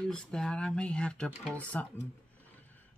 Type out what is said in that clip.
Use that. I may have to pull something.